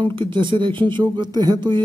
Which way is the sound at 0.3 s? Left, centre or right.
Right.